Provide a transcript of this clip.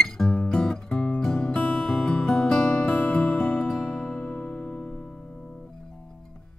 (no speech)